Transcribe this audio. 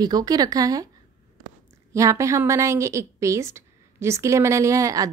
भिगो के रखा है। यहाँ पे हम बनाएंगे एक पेस्ट, जिसके लिए मैंने लिया है।